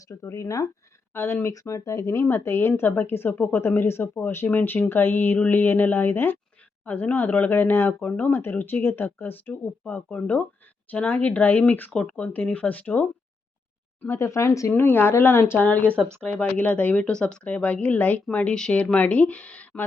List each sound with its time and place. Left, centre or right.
0.1 s speech: left
1.1 s a woman's voice: left
1.5 s speech: left
2.2 s a woman's voice: left
4.0 s speech: left
6.8 s speech: left
8.0 s speech: left
14.1 s speech: left
14.7 s a woman's voice: left
15.5 s speech: left
17.1 s speech: centre